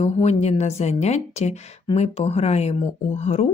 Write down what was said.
Сьогодні на занятті ми пограємо у гру.